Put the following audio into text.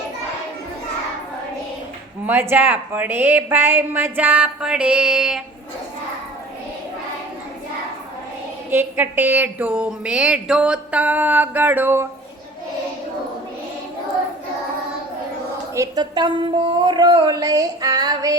મજા પડે ભાઈ, મજા પડે. એક ટેઢો મેઢો તગડો, એ તો તંબુરો લઈ આવે.